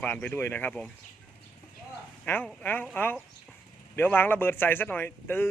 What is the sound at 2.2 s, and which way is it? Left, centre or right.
Speech, left.